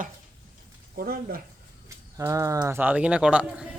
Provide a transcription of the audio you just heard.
ആ സാധിക്കുന്ന കൊട.